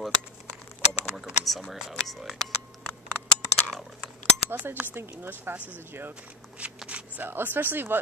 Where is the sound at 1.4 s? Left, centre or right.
Centre.